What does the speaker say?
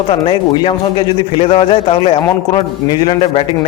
নেই। উইলিয়ামসনকে যদি ফেলে দেওয়া যায় তাহলে এমন কোনো নিউজিল্যান্ডের ব্যাটিং নেই।